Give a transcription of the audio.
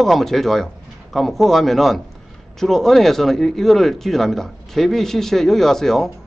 가면 제일 좋아요. 가면 코어 가면은 주로 은행에서는 이거를 기준합니다. KBCC에 여기 가서요.